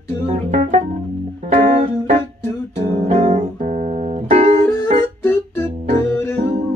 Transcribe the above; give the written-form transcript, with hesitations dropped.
Do do do do do do. Do do do do do.